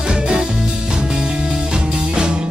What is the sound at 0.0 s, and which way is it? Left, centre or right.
Music, right.